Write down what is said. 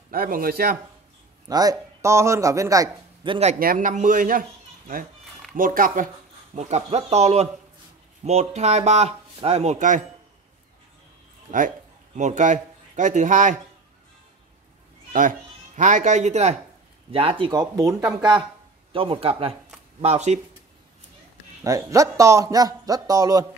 Đây mọi người xem. Đấy, to hơn cả viên gạch. Viên gạch nhà em 50 nhá. Đấy, một cặp này, một cặp rất to luôn. 1 2 3. Đây một cây. Đấy, một cây. Cây thứ hai. Đây, hai cây như thế này. Giá chỉ có 400k cho một cặp này, bao ship. Đấy, rất to nhá, rất to luôn.